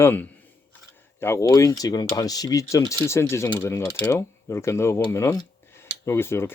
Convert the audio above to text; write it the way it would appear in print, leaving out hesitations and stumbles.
약 5인치, 그러니까 한 12.7cm 정도 되는 것 같아요. 이렇게 넣어 보면은 여기서 이렇게.